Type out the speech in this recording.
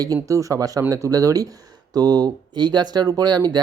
কিন্তু সবার সামনে তুলে ধরি। তো এই গাছটার উপরে আমি।